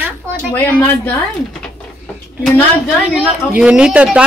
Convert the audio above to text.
Wait, I'm not done. You're not done. You're not. You need the